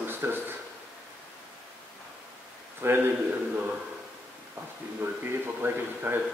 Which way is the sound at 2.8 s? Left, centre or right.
Right.